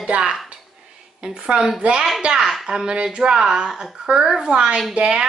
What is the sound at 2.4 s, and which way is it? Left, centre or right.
A woman's voice, centre.